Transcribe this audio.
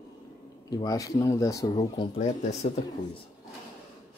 Eu acho que não deve ser o jogo completo, deve ser outra coisa.